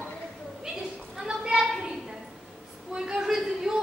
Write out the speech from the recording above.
Видишь, оно приоткрыто. Сколько же звезд!